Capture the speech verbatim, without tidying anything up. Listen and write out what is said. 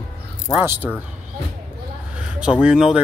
roster. So we know they.